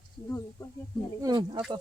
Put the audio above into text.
ધોવી પછી. આ તો.